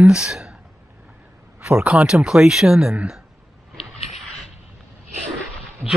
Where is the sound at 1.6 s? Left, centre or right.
Right.